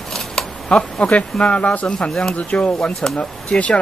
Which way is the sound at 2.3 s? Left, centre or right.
Left.